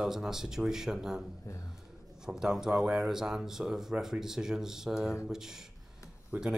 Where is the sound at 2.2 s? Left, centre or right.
Centre.